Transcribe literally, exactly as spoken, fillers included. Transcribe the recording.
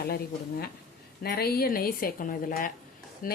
கிளறி கொடுங்க. நிறைய நெய் சேர்க்கணும் இதில்.